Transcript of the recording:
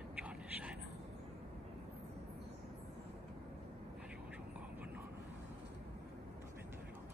Tso nej saib na. Hav zoov zoo nkauj npaum no na. Tuaj peb tuaj zaum.